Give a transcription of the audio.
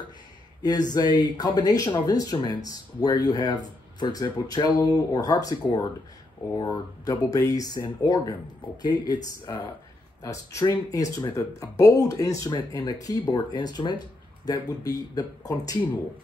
Is a combination of instruments where you have, for example, cello or harpsichord or double bass and organ, okay? It's a string instrument, a bowed instrument and a keyboard instrument. That would be the continuo.